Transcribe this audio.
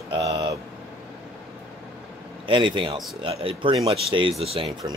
Anything else. It pretty much stays the same for me.